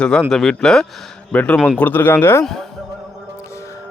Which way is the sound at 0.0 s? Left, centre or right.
Centre.